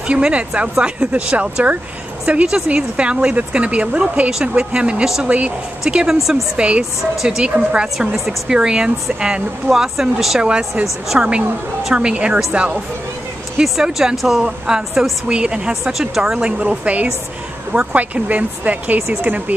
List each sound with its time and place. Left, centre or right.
0.0 s speech: right
6.0 s speech: centre
6.5 s speech: right
6.8 s speech: centre
13.6 s speech: centre
15.7 s speech: centre
16.2 s speech: centre